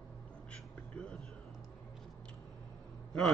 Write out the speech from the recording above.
That should be good. All